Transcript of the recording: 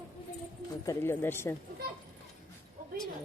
કરી લો દર્શન.